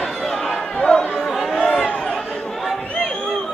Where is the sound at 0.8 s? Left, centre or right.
Left.